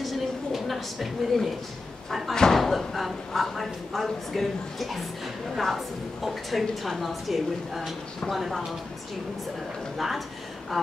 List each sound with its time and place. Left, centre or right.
0.0 s a sound: centre
2.0 s speech: centre
2.3 s slam: centre
2.6 s speech: centre
9.9 s speech: centre